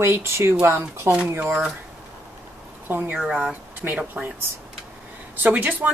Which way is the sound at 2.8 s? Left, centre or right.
Right.